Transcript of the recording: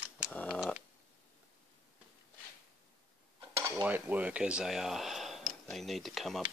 Won't work as they are. They need to come up.